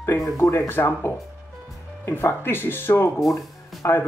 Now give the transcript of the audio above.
being a good example. In fact, this is so good, I've